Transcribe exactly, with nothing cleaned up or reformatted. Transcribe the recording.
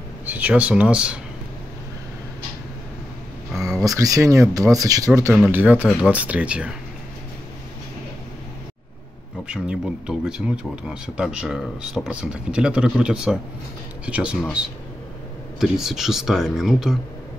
Сейчас у нас воскресенье, двадцать четвёртое ноль девятое двадцать третье. В общем, не буду долго тянуть. Вот у нас все так же сто процентов вентиляторы крутятся. Сейчас у нас тридцать шестая минута.